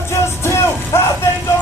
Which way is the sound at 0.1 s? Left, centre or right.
Left.